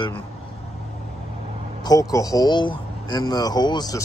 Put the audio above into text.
Poke a hole in the hose to